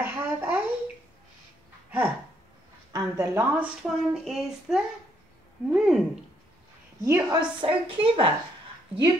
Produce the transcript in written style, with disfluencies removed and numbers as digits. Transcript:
Have a H. And the last one is the N. You are so clever. You